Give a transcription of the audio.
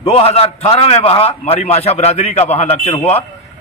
2018 में वहाँ हमारी माशा बरादरी का वहाँ इलेक्शन हुआ।